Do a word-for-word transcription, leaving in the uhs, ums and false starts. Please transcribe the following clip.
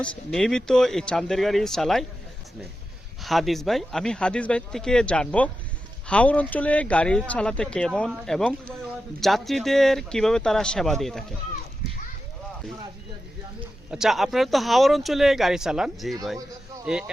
নিয়মিত এই চাঁদের গাড়ি চালায় হাদিস ভাই। আমি হাদিস ভাই থেকে জানবো হাওর অঞ্চলে গাড়ি চালাতে কেমন এবং যাত্রীদের কিভাবে তারা সেবা দিয়ে থাকে। আচ্ছা, আপনারা তো হাওর অঞ্চলে গাড়ি চালান? জি ভাই।